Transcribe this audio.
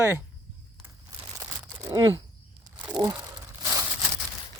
ย โอ้